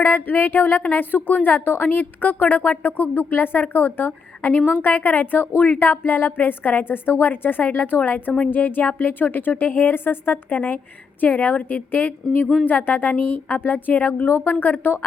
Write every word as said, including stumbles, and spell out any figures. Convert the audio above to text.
थोडा वेळ ठेवला का नाही सुकून जातो आणि इतकं कडक वाटतं, खूप दुखल्यासारखं होतं. आणि मग काय करायचं, उलटा आपल्याला प्रेस करायचं असतं, वरच्या साईडला चोळायचं, म्हणजे जे आपले छोटे छोटे हेअर्स असतात का नाही चेहऱ्यावरती ते निघून जातात आणि आपला चेहरा ग्लो पण करतो.